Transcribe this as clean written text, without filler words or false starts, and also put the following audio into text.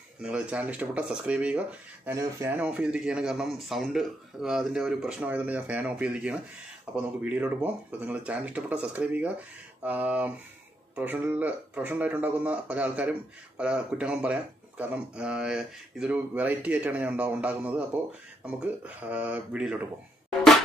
നിങ്ങൾ ചാനൽ ഇഷ്ടപ്പെട്ടാൽ സബ്സ്ക്രൈബ് ചെയ്യുക. ഞാൻ ഫാൻ ഓഫ് ചെയ്തിരിക്കുകയാണ്, കാരണം സൗണ്ട് അതിന്റെ ഒരു പ്രശ്നമായതുകൊണ്ട് ഞാൻ ഫാൻ ഓഫ് ചെയ്തിരിക്കുകയാണ്. അപ്പോൾ നമുക്ക് വീഡിയോയിലോട്ട് പോകാം. അപ്പോൾ നിങ്ങൾ ചാനൽ ഇഷ്ടപ്പെട്ടാൽ സബ്സ്ക്രൈബ് ചെയ്യുക. പ്രൊഫഷണലായിട്ടുണ്ടാക്കുന്ന പല ആൾക്കാരും പല കുറ്റങ്ങളും പറയാം, കാരണം ഇതൊരു വെറൈറ്റി ആയിട്ടാണ് ഞാൻ ഉണ്ടാക്കുന്നത്. അപ്പോൾ നമുക്ക് വീഡിയോയിലോട്ട് പോകാം.